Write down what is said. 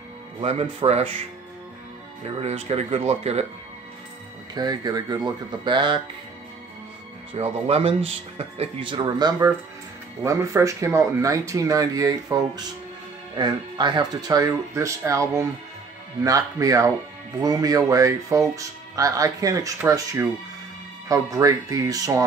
Lemon Fresh. Here it is. Get a good look at it. Okay, get a good look at the back. See all the lemons? Easy to remember. Lemon Fresh came out in 1998, folks. And I have to tell you, this album knocked me out, blew me away. Folks, I can't express to you how great these songs